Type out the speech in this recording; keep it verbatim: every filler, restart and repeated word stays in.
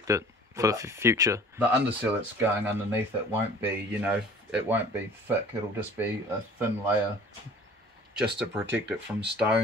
It for the future. The underseal that's going underneath it won't be, you know, it won't be thick. It'll just be a thin layer just to protect it from stone.